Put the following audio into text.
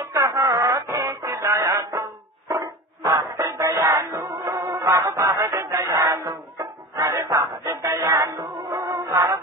कहाँ खींच लाया तू। वाह दयालु, वाह वाह दयालु, अरे वाह दयालु, वाह।